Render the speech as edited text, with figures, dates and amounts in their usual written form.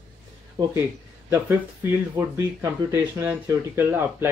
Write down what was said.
Okay, the fifth field would be computational and theoretical applied